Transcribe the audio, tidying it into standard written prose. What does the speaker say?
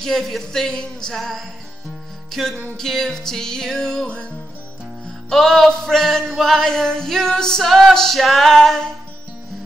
Gave you things I couldn't give to you, and oh friend, why are you so shy?